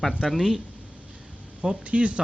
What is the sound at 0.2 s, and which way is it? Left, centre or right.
Speech, centre.